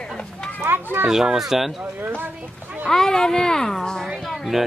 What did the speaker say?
Is it almost done? I don't know. No.